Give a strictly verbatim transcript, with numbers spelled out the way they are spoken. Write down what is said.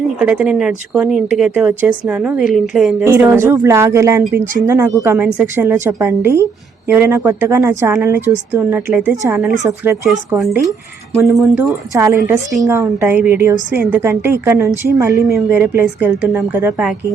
ఇక్కడైతే నేను నడుచుకొని ఇంటికైతే వచ్చేసినాను. వీళ్ళ ఇంట్లో ఏం ఈ రోజు వ్లాగ్ ఎలా అనిపించిందో నాకు కమెంట్ సెక్షన్లో చెప్పండి. ఎవరైనా కొత్తగా నా ఛానల్ని చూస్తూ ఉన్నట్లయితే ఛానల్ని సబ్స్క్రైబ్ చేసుకోండి. ముందు ముందు చాలా ఇంట్రెస్టింగ్గా ఉంటాయి వీడియోస్. ఎందుకంటే ఇక్కడ నుంచి మళ్ళీ మేము వేరే ప్లేస్కి వెళ్తున్నాం కదా ప్యాకింగ్.